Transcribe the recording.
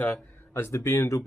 As the BMW.